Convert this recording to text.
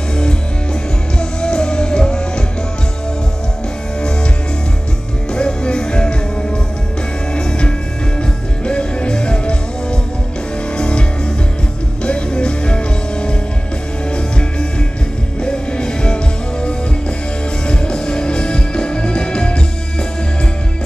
Great big love, great big love, great big love, great big love.